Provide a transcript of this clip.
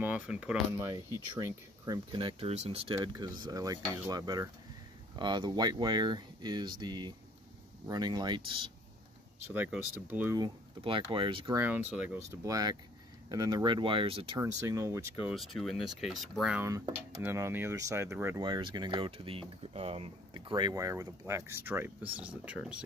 Off and put on my Heatshrink crimp connectors instead because I like these a lot better. The white wire is the running lights, so that goes to blue. The black wire is ground, so that goes to black. And then the red wire is the turn signal, which goes to, in this case, brown. And then on the other side, the red wire is going to go to the gray wire with a black stripe. This is the turn signal.